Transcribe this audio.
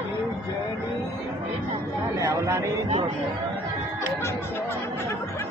New journey. නෑ, අවලානේ ඉන්න ඕනේ.